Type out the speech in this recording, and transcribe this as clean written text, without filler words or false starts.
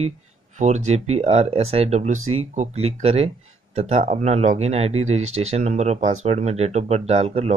for JPRSIWC को click करें तथा अपना login ID, registration number और पासवर्ड में date of birth डालकर।